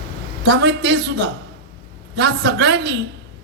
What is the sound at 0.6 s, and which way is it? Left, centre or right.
Speech, right.